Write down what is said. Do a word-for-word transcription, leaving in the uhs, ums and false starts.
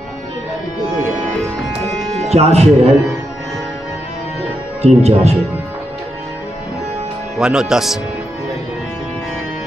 चार शेर हैं, तीन चार शेर। Why not दस?